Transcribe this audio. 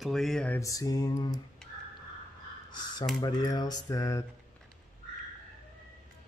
I've seen somebody else that.